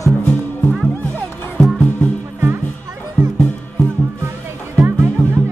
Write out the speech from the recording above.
How do they do that? What's that? How do they do that? I don't know.